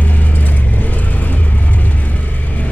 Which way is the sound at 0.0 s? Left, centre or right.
Left.